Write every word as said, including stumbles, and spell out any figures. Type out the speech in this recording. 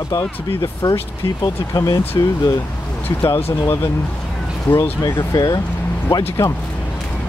About to be the first people to come into the two thousand eleven World's Maker Faire. Why'd you come?